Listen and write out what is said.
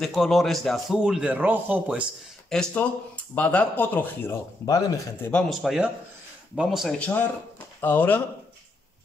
De colores, de azul, de rojo, pues esto va a dar otro giro, ¿vale, mi gente? Vamos para allá. Vamos a echar ahora.